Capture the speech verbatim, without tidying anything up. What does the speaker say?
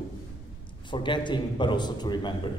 Forgetting, but also to remember.